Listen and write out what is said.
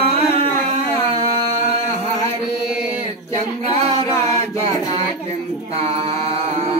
ಹರಿ ಚಂದ್ರ ರಾಜನಕ್ಕಿಂತ.